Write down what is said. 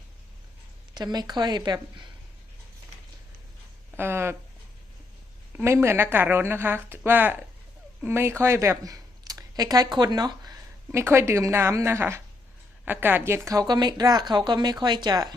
จะไม่ค่อยแบบ ไม่เหมือนอากาศร้อนนะคะ ว่า ไม่ค่อยแบบ คล้ายๆคนเนาะ ไม่ค่อยดื่มน้ำนะคะ อากาศเย็นเขาก็ไม่รากเขาก็ไม่ค่อยจะ